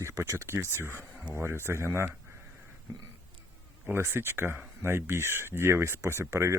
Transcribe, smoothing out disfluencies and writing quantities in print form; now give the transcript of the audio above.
Всіх початківців говорю, цегляна лисичка — найбільш дієвий спосіб перевірки.